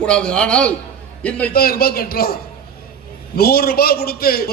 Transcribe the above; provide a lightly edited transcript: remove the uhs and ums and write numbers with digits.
கூடாது. ஆனால் இன்றைக்கு 1000 ரூபாய் கட்டுறான். 100 ரூபாய் கொடுத்து.